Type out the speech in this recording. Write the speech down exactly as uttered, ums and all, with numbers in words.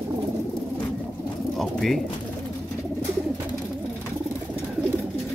Opi.